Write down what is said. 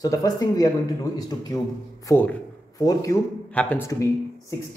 So the first thing we are going to do is to cube 4. 4 cube happens to be 16.